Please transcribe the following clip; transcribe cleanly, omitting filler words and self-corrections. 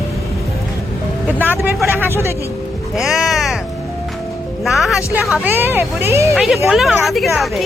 দাঁত বের করে হাসো দেখি। হ্যাঁ, না হাসলে হবে বুড়ি? এই যে বললাম আমার দিকে।